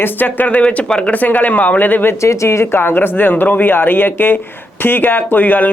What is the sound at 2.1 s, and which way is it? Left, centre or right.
Speech, left.